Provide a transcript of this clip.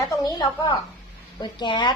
แล้วตรงนี้เราก็เปิดแก๊ส